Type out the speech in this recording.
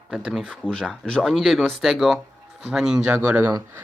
To mnie wkurza, że oni robią z tego, fani Ninjago robią.